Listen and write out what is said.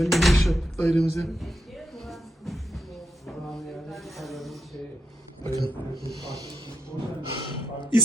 Bir giriş yaptık dairemize. Bakın.